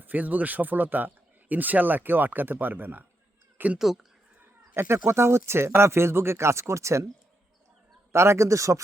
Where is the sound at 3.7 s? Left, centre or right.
Centre.